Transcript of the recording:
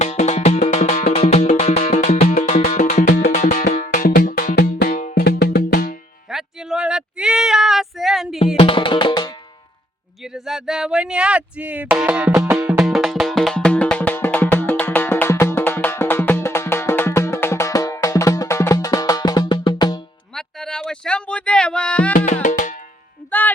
ह्याची लोळती या सेंडी, गिरजा दवण्याची. म्हाताराव शंभू देवा.